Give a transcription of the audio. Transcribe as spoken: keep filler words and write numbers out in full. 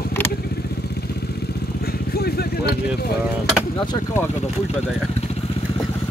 Chuj będzie na Pojebane. Na trzech kołach go do chuj będę jechał.